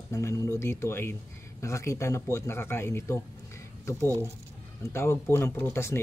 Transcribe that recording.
Ng nanonood dito ay nakakita na po at nakakain ito. Ito po, ang tawag po ng prutas na